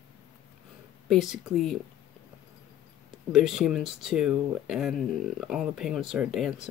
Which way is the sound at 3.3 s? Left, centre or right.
Centre.